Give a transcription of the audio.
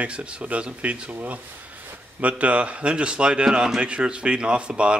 Makes it so it doesn't feed so well. But then just slide that on, make sure it's feeding off the bottom.